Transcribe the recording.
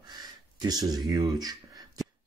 This is huge.